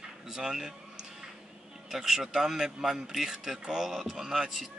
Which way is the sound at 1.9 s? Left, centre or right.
Centre.